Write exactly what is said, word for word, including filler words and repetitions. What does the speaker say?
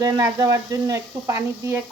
না যাওয়ার জন্য একটু পানি দিয়ে।